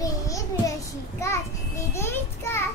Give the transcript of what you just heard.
Ved Rasikas.